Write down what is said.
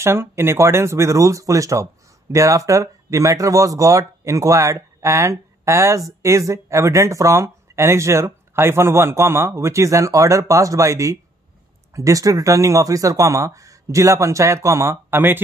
In accordance with rules, full stop. Thereafter, the matter was got inquired and as is evident from Annexure -1, comma, which is an order passed by the District Returning Officer, comma, Jila Panchayat, comma, Amethi,